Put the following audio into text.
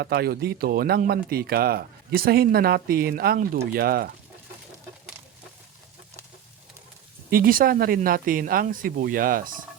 Tayo dito ng mantika. Gisahin na natin ang luya. Igisa na rin natin ang sibuyas.